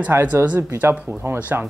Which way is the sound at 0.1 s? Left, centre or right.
Right.